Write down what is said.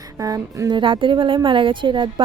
রাতের বেলায় মারা গেছে, রাত।